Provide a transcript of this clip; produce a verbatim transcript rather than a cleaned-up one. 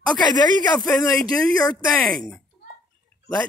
Okay, there you go, Finley. Do your thing. Let